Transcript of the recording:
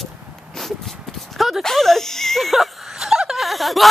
Hold it, hold it.